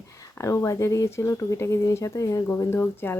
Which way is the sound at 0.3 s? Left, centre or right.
Left.